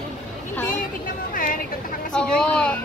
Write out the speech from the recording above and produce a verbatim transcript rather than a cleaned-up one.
Hindi, tignan mo kaya. Nagtataka nga si Joy Oo. eh.